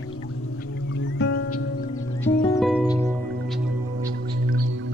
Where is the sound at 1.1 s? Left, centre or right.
Left.